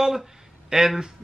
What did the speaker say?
And